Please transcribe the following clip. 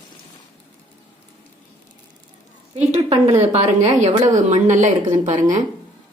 Filter பண்ணுறது பாருங்க, எவ்வளவு மண்ணெல்லாம் இருக்குதுன்னு பாருங்க.